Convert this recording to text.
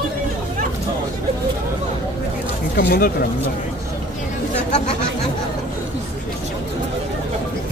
ఇంకా ముందరకు రా, ముందరకు.